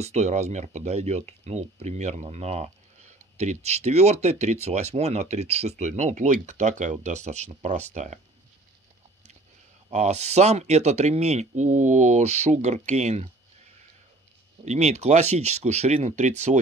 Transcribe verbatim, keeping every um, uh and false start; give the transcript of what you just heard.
Размер подойдет, ну, примерно на тридцать четвёртый, тридцать восьмой, на тридцать шестой. Ну, вот логика такая вот достаточно простая. А сам этот ремень у Sugar Cane имеет классическую ширину тридцать восемь.